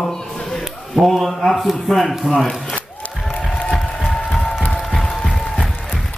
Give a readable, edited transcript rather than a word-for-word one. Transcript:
All the absent friends tonight.